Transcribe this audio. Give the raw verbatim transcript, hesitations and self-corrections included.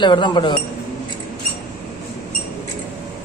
పెడదాం పట్టు.